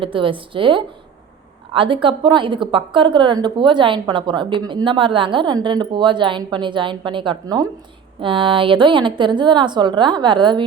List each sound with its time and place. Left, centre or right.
0.0 s a woman's voice: right